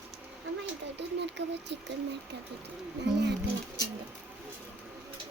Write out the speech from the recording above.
ಅಮ್ಮ, ದೊಡ್ಡದು ಮಾಡ್ಕೋಬೋದು, ಚಿಕ್ಕದು ಮಾಡ್ಕೋಬೋದು. ನಾನೇ ಹಾಕಲ್ಲ.